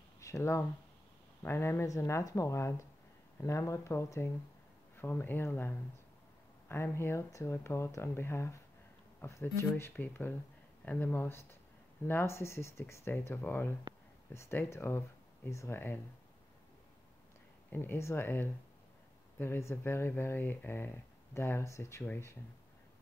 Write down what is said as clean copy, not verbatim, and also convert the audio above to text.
Shalom, my name is Anat Morad and I'm reporting from Ireland. I am here to report on behalf of the Jewish people and the most narcissistic state of all, the state of Israel. In Israel, there is a very, very dire situation.